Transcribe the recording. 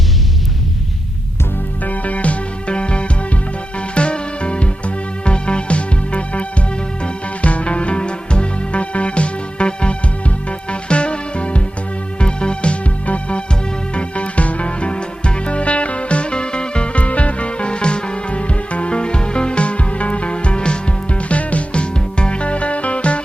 (no speech)